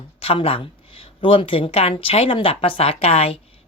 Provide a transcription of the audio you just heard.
ทำหลัง รวมถึงการใช้ลำดับภาษากาย